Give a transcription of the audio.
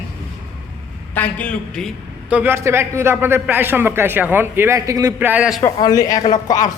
টাঙ্কির লুকটি। তো ভিউয়ার্স, এই বাইকটি যদি আপনাদের প্রাইস সম্পর্কে আসে এখন, এই বাইকটি কিন্তু প্রাইস আসবে অনলি 1,08।